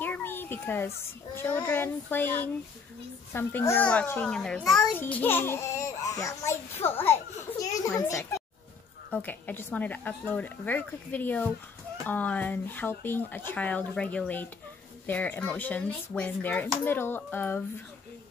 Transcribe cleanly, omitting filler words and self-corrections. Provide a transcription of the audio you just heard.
Hear me because children playing something they're watching and there's like TV. Yeah. One sec. Okay, I just wanted to upload a very quick video on helping a child regulate their emotions when they're in the middle of